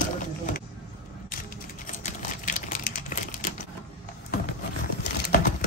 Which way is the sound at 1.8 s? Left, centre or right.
Left.